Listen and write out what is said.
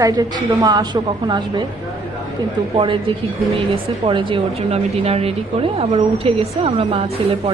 Excited ছিল, মা আসো কখন আসবে, কিন্তু পরে দেখি ঘুমিয়ে গেছে। পরে যে ওর জন্য আমি ডিনার রেডি করে আবার ও উঠে গেছে, আমরা মা ছেলে পরে।